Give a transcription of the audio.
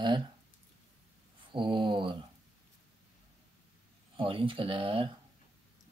4, orange color.